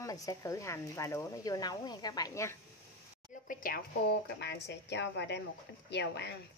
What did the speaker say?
Mình sẽ khử hành và đổ nó vô nấu nha các bạn nha. Lúc cái chảo khô các bạn sẽ cho vào đây một ít dầu ăn.